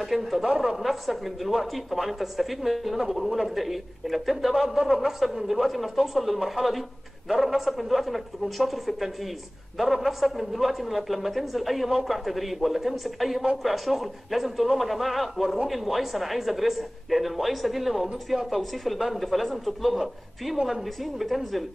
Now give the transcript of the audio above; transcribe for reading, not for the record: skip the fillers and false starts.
انت درب نفسك من دلوقتي. طبعا انت تستفيد من اللي أنا بقوله لك ده إيه؟ انك تبدا بقى تدرب نفسك من دلوقتي انك توصل للمرحلة دي. درب نفسك من دلوقتي انك تكون شاطر في التنفيذ. درب نفسك من دلوقتي انك لما تنزل اي موقع تدريب ولا تمسك اي موقع شغل لازم تقول لهم يا جماعة وروني المقايسه أنا عايز ادرسها، لأن المقايسه دي اللي موجود فيها توصيف البند فلازم تطلبها. في مهندسين بتنزل.